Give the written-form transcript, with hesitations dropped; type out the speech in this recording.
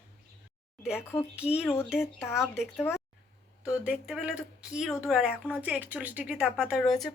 দেখো কি রোদের তাপ দেখতে তো দেখতে পেলে তো কি রোদুর। আর এখন হচ্ছে 41 ডিগ্রি তাপমাত্রা রয়েছে।